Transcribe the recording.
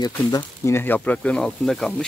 Yakında yine yaprakların altında kalmış.